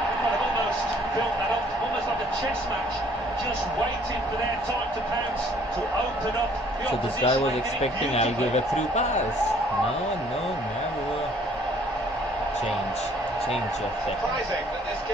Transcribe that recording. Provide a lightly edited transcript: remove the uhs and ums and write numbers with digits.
Well, they've almost built that up, almost like a chess match, just waiting for their time to pounce, to open up the So this guy was expecting I'll give a through pass. No, no, never. Change of technique.